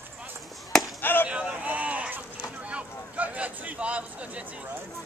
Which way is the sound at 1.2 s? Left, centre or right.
Right.